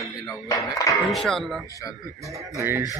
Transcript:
जल्दी लाऊंगा मैं। इंशाअल्लाह। इंशाअल्लाह।